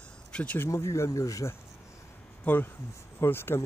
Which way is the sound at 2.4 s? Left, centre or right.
Left.